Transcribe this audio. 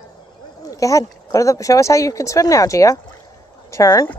Go ahead. Show us how you can swim now, Gia. Turn.